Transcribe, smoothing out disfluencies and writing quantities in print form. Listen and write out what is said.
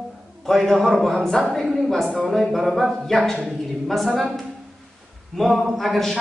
قاعده ها رو با هم ضرب می‌کنیم و از توانای برابر یک می‌گیریم. مثلا ما اگر.